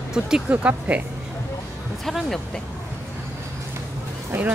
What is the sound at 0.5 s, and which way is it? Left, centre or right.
Speech, centre.